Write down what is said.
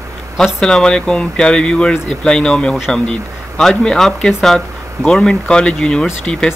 अस्सलाम वालेकुम प्यारे viewers, apply now में खुश आमदीद। आज मैं आपके साथ government college university.